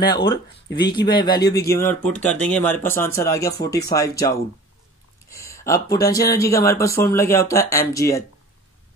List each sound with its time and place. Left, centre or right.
0.1 s speech: centre
0.7 s speech: left
0.9 s speech: centre
5.3 s a sound: centre
5.9 s speech: centre